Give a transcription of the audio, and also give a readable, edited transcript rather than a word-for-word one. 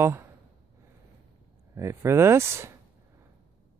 Wait for this.